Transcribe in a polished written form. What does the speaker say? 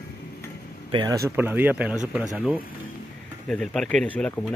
Pedalazos por la vida, pedalazos por la salud. Desde el Parque Venezuela, Comuna.